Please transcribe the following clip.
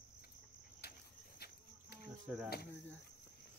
دست درد.